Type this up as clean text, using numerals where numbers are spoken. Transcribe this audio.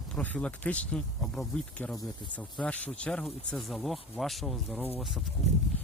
Профілактичні обробітки робити. Це в першу чергу і це залог вашого здорового садку.